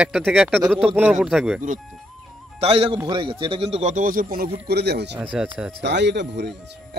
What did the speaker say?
একটা থেকে একটা দূরত্ব 15 ফুট থাকবে দূরত্ব। তাই দেখো ভরে গেছে। এটা কিন্তু গত বছর 15 ফুট করে দেওয়া হয়েছে। আচ্ছা আচ্ছা আচ্ছা, তাই এটা ভরে গেছে।